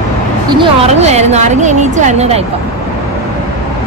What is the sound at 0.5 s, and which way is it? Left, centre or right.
Speech, centre.